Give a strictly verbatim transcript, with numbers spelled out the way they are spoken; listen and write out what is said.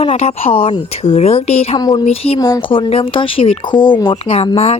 ณฐพร ถือฤกษ์ดีทำบุญพิธีมงคลเริ่มต้นชีวิตคู่งดงามมาก